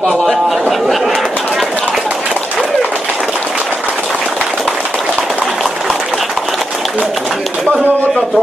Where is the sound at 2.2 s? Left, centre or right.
Right.